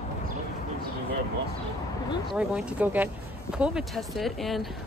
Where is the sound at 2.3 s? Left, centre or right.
Centre.